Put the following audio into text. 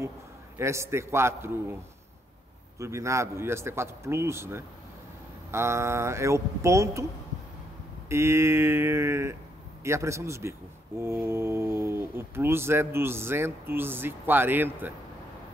ST4 turbinado e ST4 Plus, né? É o ponto e a pressão dos bicos. O Plus é 240.